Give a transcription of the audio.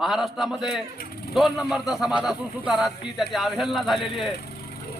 महाराष्ट्रामध्ये 2 नंबरचा समाज असून सुद्धा राजकीय त्याची अवहेलना झालेली आहे.